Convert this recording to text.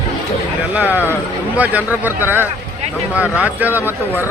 ಇಲ್ಲೆಲ್ಲ ತುಂಬ ಜನರು ಬರ್ತಾರೆ, ನಮ್ಮ ರಾಜ್ಯದ ಮತ್ತು ಹೊರ.